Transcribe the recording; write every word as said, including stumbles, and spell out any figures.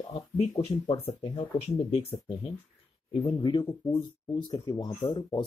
आप भी क्वेश्चन पढ़ सकते हैं और क्वेश्चन में देख सकते हैं। इवन वीडियो को पोज पोज करके वहां पर पॉज।